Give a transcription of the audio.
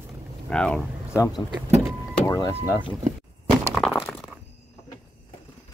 I don't know, something. More or less nothing.